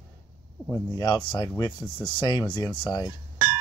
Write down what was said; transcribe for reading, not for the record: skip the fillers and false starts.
When the outside width is the same as the inside.